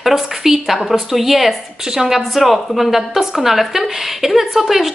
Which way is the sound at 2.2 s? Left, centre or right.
Centre.